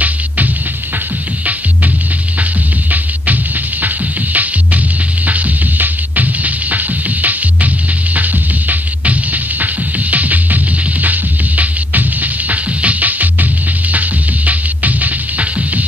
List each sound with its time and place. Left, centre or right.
3.8 s music: right